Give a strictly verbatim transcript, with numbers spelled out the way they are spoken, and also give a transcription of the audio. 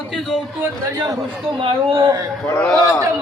જોવતું હોય દરિયા હુસકો મારો.